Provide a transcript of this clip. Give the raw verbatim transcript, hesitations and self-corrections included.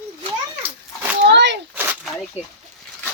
ಬಾಳಿಕೆ.